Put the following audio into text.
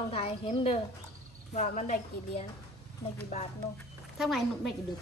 ต้องถ่ายเห็นเด้อว่ามันได้กี่เหรียญได้กี่บาทเนาะ ทำไงแม่จะดู